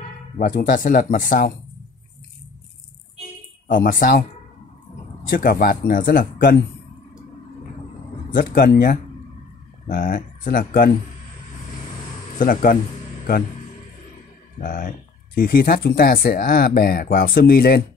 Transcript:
Và chúng ta sẽ lật mặt sau. Ở mặt sau, chiếc cà vạt là rất là cân, rất cân nhá. Đấy, rất là cân, rất là cân, cân. Đấy. Thì khi thắt chúng ta sẽ bẻ quả áo sơ mi lên.